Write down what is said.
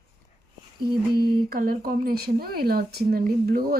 ఇది colour combination ఇలా వచ్చిందండి. బ్లూ.